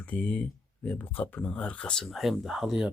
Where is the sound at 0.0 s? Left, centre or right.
Left.